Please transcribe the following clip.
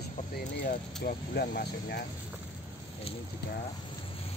Seperti ini ya 2 bulan masuknya. Ini juga.